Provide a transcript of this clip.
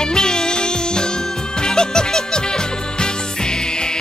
Me.